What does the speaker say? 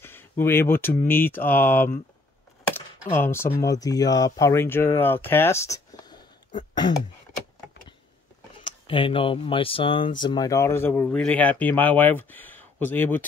We were able to meet some of the Power Ranger cast. And my sons and my daughters that were really happy. My wife was able